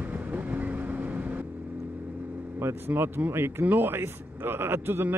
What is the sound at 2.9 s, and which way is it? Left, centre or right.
Speech, right.